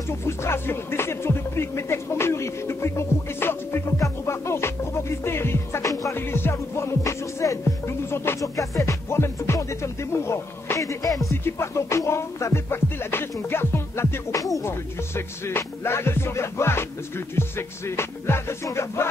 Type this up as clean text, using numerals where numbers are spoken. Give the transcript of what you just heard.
Frustration, déception depuis que mes textes ont mûri, depuis que mon crew est sorti, depuis que le 91 provoque l'hystérie. Ça contrarie les jaloux de voir mon crew sur scène, de nous entendre sur cassette, voire même sous bande des femmes des mourants et des MC qui partent en courant. Savais pas que c'était l'agression garçon, là t'es au courant. Est-ce que tu sais que c'est l'agression verbale? Est-ce que tu sais que c'est l'agression verbale?